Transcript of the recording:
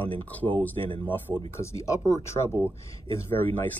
And closed in and muffled, because the upper treble is very nice.